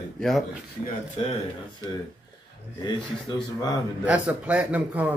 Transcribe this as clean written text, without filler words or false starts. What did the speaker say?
Yep. Like, she got 10. I said, yeah, she's still surviving though. That's a platinum con.